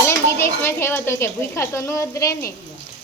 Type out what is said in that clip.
ભલે ને વિદેશમાંથી આવ્યા તો કે ભૂખા તો ન જ રહે ને.